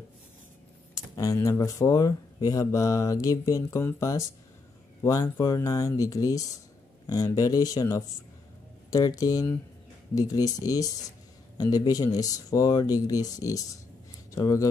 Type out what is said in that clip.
And number 4, we have a given compass 149 degrees and variation of 13 degrees east and deviation is 4 degrees east. So we're going